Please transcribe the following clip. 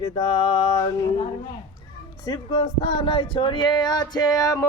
দান। শিবগঞ্জ থানায় ছড়িয়ে আছে এমন।